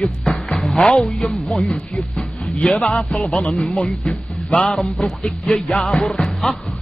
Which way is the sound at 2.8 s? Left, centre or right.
Centre.